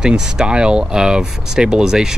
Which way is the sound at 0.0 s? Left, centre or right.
Centre.